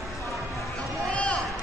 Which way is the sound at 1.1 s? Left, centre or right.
Centre.